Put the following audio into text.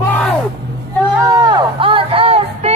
No on SB!